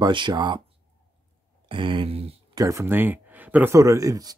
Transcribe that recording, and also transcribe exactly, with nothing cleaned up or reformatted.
Sharp and go from there. But I thought it's